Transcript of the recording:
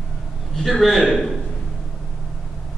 Get ready.